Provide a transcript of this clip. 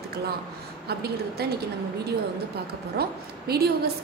அப்படிங்கிறது தான் இன்றைக்கி நம்ம வீடியோவை வந்து பார்க்க போகிறோம். வீடியோவை